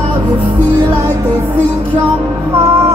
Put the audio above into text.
You feel like they think you're.